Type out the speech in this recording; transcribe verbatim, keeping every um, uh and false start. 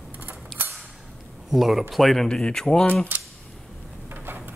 Load a plate into each one.